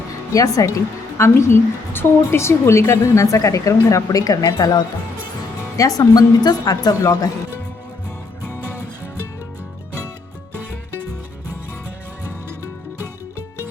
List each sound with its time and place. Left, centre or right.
0.3 s speech: left
1.2 s a woman's voice: left
3.0 s speech: left